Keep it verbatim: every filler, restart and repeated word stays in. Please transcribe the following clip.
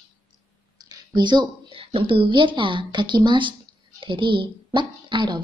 Ví dụ, động từ viết là kakimasu. Thế thì bắt ai đó.